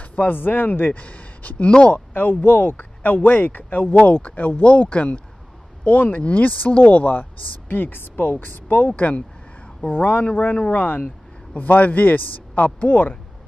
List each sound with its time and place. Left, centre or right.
0.0 s speech: left
0.9 s speech: left
1.9 s speech: left
11.5 s speech: left